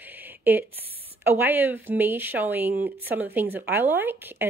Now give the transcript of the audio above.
It's a way of me showing some of the things that I like.